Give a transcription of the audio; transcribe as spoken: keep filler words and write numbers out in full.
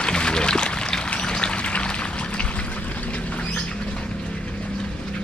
And live.